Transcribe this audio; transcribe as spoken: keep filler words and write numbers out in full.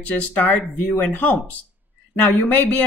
Just start viewing homes. Now, you may be